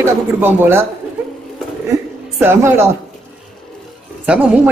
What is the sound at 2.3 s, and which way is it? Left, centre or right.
Speech, centre.